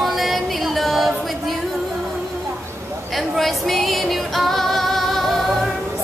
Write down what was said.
Falling in love with you. Embrace me in your arms.